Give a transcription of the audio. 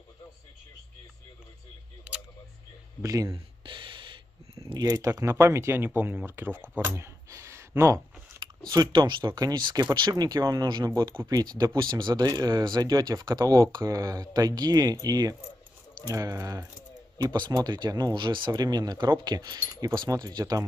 Блин, я и так на память, я не помню маркировку, парни. Но суть в том, что конические подшипники вам нужно будет купить. Допустим, зайдете в каталог Тайги и посмотрите, ну, уже современные коробки, и посмотрите там.